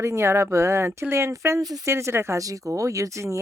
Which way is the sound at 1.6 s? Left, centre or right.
Right.